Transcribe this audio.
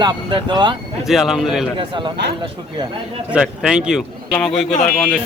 আপনাদের দেওয়া। জি আলহামদুলিল্লাহ। ঠিক আছে, আলহামদুলিল্লাহ, শুকরিয়া। যাক, thank you. আমাকে ওই কোথার।